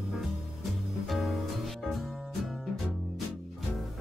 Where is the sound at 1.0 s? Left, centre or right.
Centre.